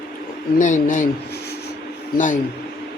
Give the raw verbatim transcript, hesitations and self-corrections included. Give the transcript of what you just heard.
Nine nine nine.